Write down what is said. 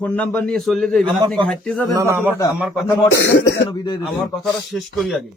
Phone number নিয়ে চলে যাইবেন, আপনি হাঁটতে যাবেন? না, আমার কথা মোটরসাইকেল কেন বিদায় দিবেন? আমার কথাটা শেষ করি আগে।